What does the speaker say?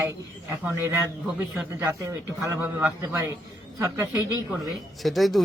এখন এরা ভবিষ্যতে যাতে একটু ভালোভাবে বাঁচতে পারে, সরকার সেইটাই করবে। সেটাই তো।